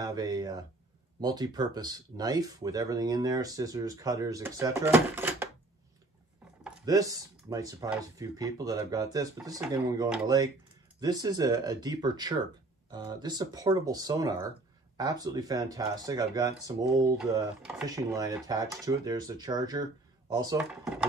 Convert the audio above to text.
Have a multi-purpose knife with everything in there, scissors, cutters, etc. This might surprise a few people that I've got this, but this is again when we go on the lake. This is a deeper chirp. This is a portable sonar, absolutely fantastic. I've got some old fishing line attached to it. There's the charger also.